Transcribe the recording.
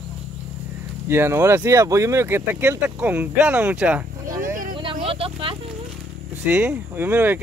Ya no, ahora sí, pues yo miro que está aquel está con ganas, mucha. Una moto pasa, ¿no? Sí, yo miro que